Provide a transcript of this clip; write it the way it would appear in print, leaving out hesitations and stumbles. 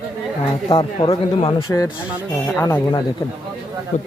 তারপরেও কিন্তু মানুষের আনাগোনা দেখেন।